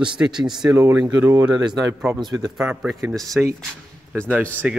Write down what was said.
The stitching's still all in good order. There's no problems with the fabric in the seat. There's no cigarette.